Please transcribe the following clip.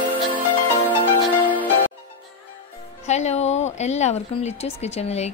Hello, എല്ലാവർക്കും ലിച്ചൂസ് കിച്ചണിലേക്ക്.